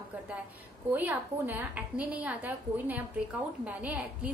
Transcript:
करता है। कोई आपको नया एक्ने नहीं आता है, कोई नया ब्रेकआउट मैंने एटलीस्ट।